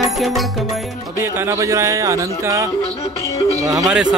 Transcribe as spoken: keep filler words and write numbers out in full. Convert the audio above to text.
अभी ये गाना बज रहा है आनंद का और हमारे।